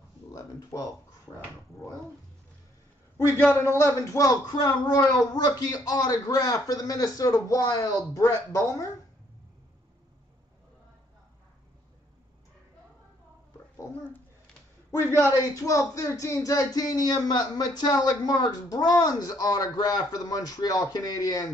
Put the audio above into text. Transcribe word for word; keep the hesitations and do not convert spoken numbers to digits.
eleven twelve Crown Royal. We got an eleven twelve Crown Royal rookie autograph for the Minnesota Wild, Brett Bulmer. Brett Bulmer. We've got a twelve thirteen titanium metallic marks bronze autograph for the Montreal Canadiens,